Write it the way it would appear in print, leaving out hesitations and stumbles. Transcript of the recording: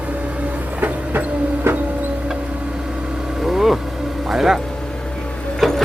โอ้ไปแล้ว